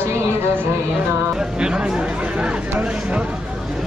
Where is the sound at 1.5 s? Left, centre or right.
Right.